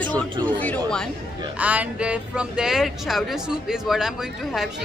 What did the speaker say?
Road 201. Yeah. And from there, chowder soup is what I'm going to have.